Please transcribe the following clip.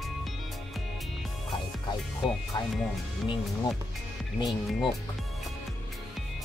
Kai kai kong kai mo minguk minguk.